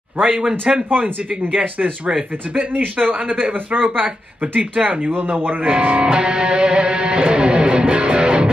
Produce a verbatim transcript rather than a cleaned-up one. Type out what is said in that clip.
Right, you win ten points if you can guess this riff. It's a bit niche though and a bit of a throwback, but deep down you will know what it is.